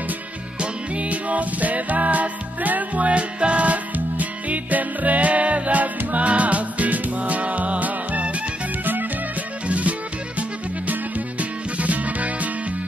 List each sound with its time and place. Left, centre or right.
0.6 s music: right
9.7 s music: right